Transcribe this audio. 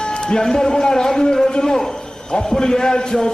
మీ అందరూ కూడా రానున్న రోజుల్లో అప్పులు చేయాల్సిన.